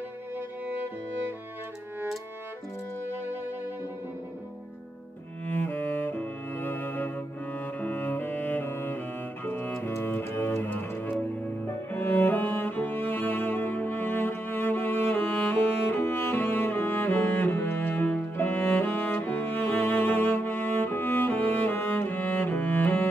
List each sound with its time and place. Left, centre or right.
5.5 s cello: left
9.8 s double bass: left
11.6 s cello: left